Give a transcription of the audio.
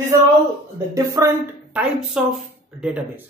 These are all the different types of databases.